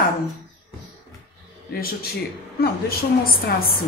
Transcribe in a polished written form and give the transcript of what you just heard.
Deixa eu mostrar assim.